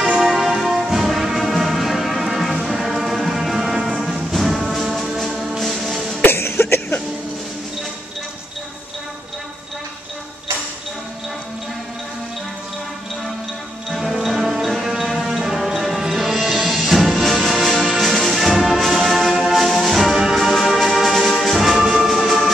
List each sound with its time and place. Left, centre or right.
0.2 s music: centre
5.3 s music: centre
5.6 s music: centre
6.2 s cough: left
13.8 s music: centre
17.8 s orchestra: centre